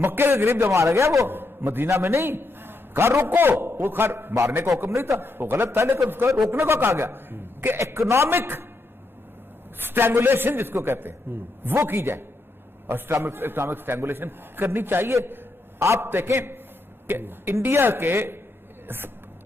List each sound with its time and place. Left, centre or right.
0.0 s a man's voice: right
1.3 s a man's voice: right
7.8 s a man's voice: right
9.8 s a man's voice: right